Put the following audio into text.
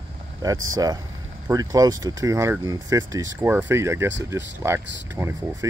That's pretty close to 250 square feet. I guess it just lacks 24 feet.